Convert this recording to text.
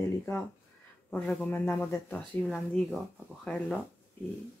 Delicado, pues recomendamos de estos así blandicos para cogerlos y